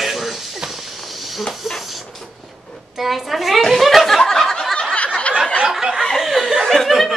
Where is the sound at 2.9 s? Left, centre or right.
Centre.